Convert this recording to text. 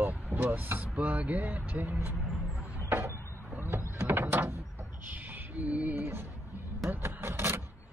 Spaghetti. Cheese.